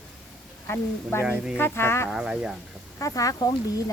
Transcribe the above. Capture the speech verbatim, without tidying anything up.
อัน คุณ บัดนี้ ยายมี คาถา คาถาหลายอย่างครับ คาถาของดีนะ